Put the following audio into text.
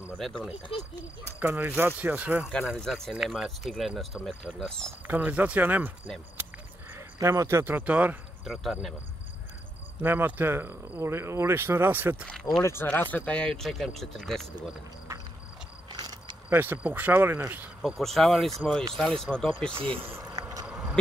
Redovno i tako. Kanalizacija, sve? Kanalizacija nema, stigla je na 100 metara od nas. Kanalizacija nema? Nema. Nemate trotoar? Trotoar nema. Nemate uličnu rasvetu? Ulična rasveta, ja ju čekam 40 godina. Pa jeste pokušavali nešto? Pokušavali smo i slali smo dopisi.